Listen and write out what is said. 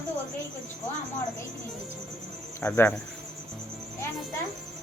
வந்து ஒரு கைக்கு வச்சுக்கோ, அம்மாவோட கைக்கு நீ வச்சுக்கோ. அதானே. ஏங்கத்தா?